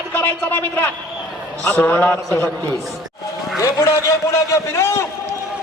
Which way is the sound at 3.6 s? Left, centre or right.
Left.